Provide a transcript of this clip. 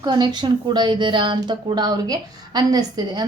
Connection ಕೂಡ ಇದ್ದೀರಾ ಅಂತ ಕೂಡ ಅವ್ರಿಗೆ ಅನ್ನಿಸ್ತಿದೆ.